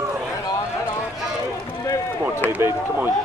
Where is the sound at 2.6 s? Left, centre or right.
Right.